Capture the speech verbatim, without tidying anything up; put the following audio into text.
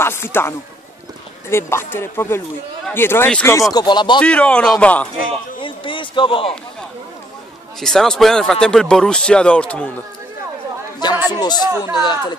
Malfitano deve battere proprio lui. Dietro è Piscopo, la botta. Tiro non va. Il Piscopo. Si stanno spogliando nel frattempo il Borussia Dortmund. Andiamo sullo sfondo della telecamera.